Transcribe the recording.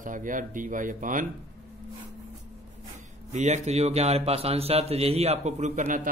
आ गया dy upon dx। तो ये हो गया हमारे पास आंसर। तो यही आपको प्रूव करना था।